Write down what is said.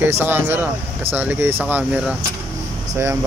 Kayo sa camera. Kasali kayo sa camera. So ayan.